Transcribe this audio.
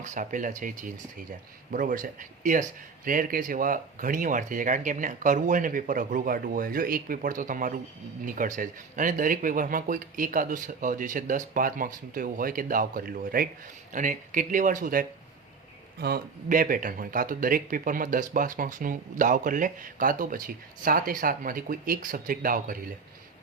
આપેલા છે એ ચેન્જ થઈ જાય, બરોબર છે? Yes, rare case એવા ઘણી વાર થઈ જાય, કારણ કે એમને કરવું હોય ને પેપર અઘરું કાઢવું હોય. જો એક પેપર તો તમારું નીકળશે જ અને દરેક પેપરમાં કોઈક એકાદું જે છે 10-12 માર્ક્સનું તો એવું હોય કે દાવ કરેલું હોય, રાઈટ? અને કેટલી વાર શું થાય, બે પેટર્ન હોય: કાં તો દરેક પેપરમાં 10-12 માર્ક્સનું દાવ કરી લે, કાં તો પછી સાતે સાતમાંથી કોઈ એક સબ્જેક્ટ દાવ કરી લે.